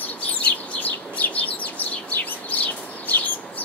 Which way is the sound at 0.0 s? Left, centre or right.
Left.